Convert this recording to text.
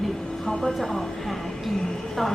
ดึกเขาก็จะออกหากินตอน